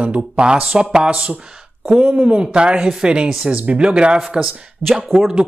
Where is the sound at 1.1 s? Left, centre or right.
Right.